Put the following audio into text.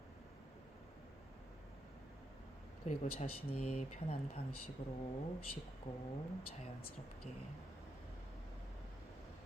그리고 자신이 편한 방식으로 쉽고 자연스럽게.